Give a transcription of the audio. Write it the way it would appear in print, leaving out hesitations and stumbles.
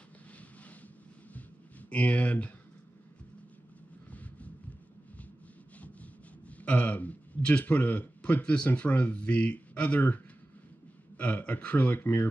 And just put this in front of the other acrylic mirror.